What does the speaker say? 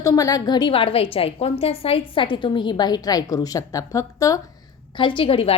तुम्हाला घडी वाढवायची आहे, कोणत्या साईजसाठी तुम्ही ही बाही ट्राय करू शकता. फक्त खालची घडी.